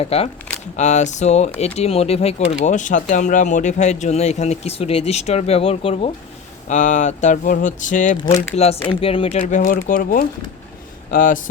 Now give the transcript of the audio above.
টাকা। সো এটি মডিফাই করব। সাথে আমরা মডিফাইয়ের জন্য এখানে কিছু রেজিস্টার ব্যবহার করব, তারপর হচ্ছে volt plus ampere metre ব্যবহার করব।